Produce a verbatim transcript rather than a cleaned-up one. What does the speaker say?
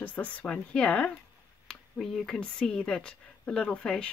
Is this one here, where you can see that the little facial.